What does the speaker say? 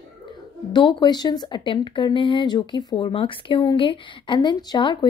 दो questions attempt करने हैं जो कि 4 मार्क्स के होंगे, एंड then 4।